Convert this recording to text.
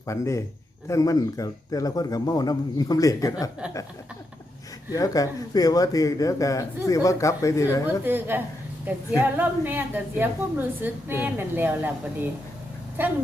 ฝันเด้ทั้งมันกับแต่ละคนก็เมาน้ำเลขกัน เดี๋ยวก็ซื้อว่าถือเดี๋ยวก็ซื้อว่ากลับไปที ซื้อบ่ถือก็เสียลมณ์แน่ก็เสียความรู้สึกแน่นั่นแล้วล่ะบัดนี้ ทั้ง